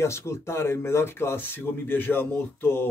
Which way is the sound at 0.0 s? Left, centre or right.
Left.